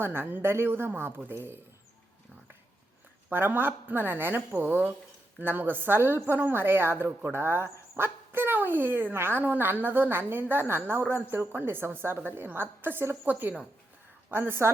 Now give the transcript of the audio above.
ನಂಡಲಿಯುವುದ ಮಾಬುದೇ. ನೋಡ್ರಿ, ಪರಮಾತ್ಮನ ನೆನಪು ನಮಗೆ ಸ್ವಲ್ಪನೂ ಮರೆಯಾದರೂ ಕೂಡ ಮತ್ತೆ ನಾವು ಈ ನಾನು ನನ್ನದು ನನ್ನಿಂದ ನನ್ನವರು ಅಂತ ತಿಳ್ಕೊಂಡು ಈ ಸಂಸಾರದಲ್ಲಿ ಮತ್ತೆ ಸಿಲುಕ್ಕೋತೀವಿ ನಾವು. ಒಂದು ಸ್ವಲ್ಪ.